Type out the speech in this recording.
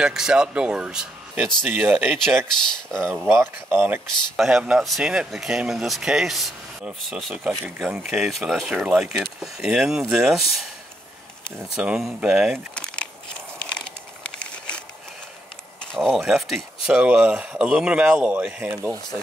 HX Outdoors. It's the HX Rock Onyx. I have not seen it. It came in this case. I don't know if it's supposed to look like a gun case, but I sure like it. In this, in its own bag. Oh, hefty. So, aluminum alloy handle. They